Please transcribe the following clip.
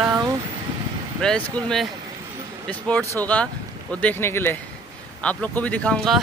रहा हूँ, मेरे स्कूल में स्पोर्ट्स होगा वो देखने के लिए, आप लोग को भी दिखाऊंगा।